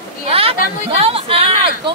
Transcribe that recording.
Y está muy Ay,